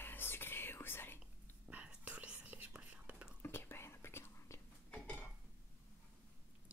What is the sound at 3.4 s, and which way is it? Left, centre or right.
Whispering, left.